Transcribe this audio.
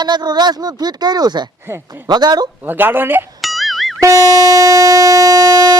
નકરું રસનું જ ફીટ કર્યું છે. વગાડું? વગાડો ને.